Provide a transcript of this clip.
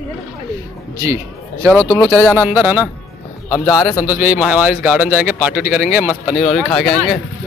जी। चलो तुम लोग चले जाना अंदर, है ना। हम जा रहे हैं संतोष भाई हमारे इस गार्डन जाएंगे, पार्टी वार्टी करेंगे, मस्त पनीर वनीर खा के आएंगे।